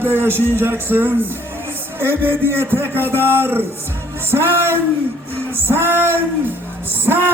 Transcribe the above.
Yaşayacaksın. Ebediyete kadar sen, sen, sen.